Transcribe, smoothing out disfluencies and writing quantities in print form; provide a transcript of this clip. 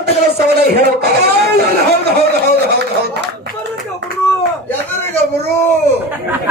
ಸವಾಲ ಹೇಳ್ಬೇಕು. ಹೌದು ಹೌದು ಹೌದು ಹೌದು ಹೌದು. ಎದುರಿಗೊಬ್ರು.